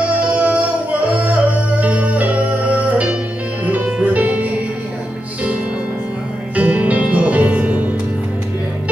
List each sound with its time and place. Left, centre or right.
0.0 s music: centre
6.5 s music: centre